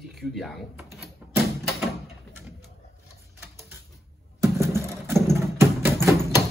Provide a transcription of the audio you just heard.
Chiudiamo.